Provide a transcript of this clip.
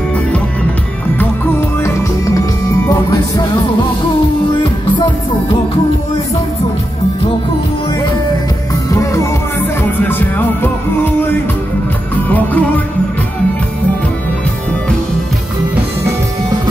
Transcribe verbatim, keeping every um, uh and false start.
Pokój, pokój się o pokój, w sercu, pokój, w sercu, pokój, pokój, modlę się o pokój, pokój.